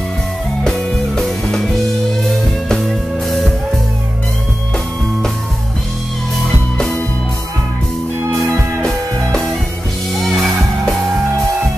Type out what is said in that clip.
(no speech)